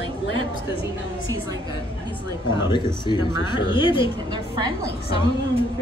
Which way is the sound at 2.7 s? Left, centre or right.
Centre.